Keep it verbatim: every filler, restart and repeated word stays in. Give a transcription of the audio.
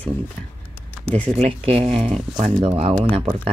Cinta. Decirles que cuando hago una portada